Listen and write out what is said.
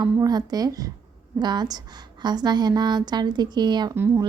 আম্মুর হাতের গাছ। হাসনা হেনা চারিদিকে।